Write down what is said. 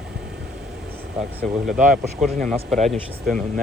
Так все виглядає. Пошкодження на передню частину.